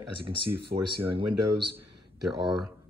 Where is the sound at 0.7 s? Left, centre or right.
Right.